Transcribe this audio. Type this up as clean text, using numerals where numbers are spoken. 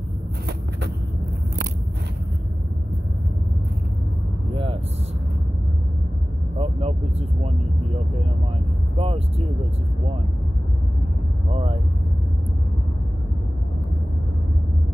Yes. Oh, nope, it's just one UP. Okay, never mind. Thought it was two, but it's just one. All right.